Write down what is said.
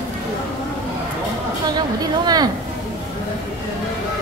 Thôi cho kuv tij hlub mas.